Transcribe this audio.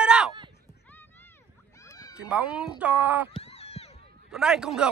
Nào. Chuyền bóng cho Tuấn Anh không được.